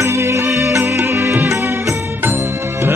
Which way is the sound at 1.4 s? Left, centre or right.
Right.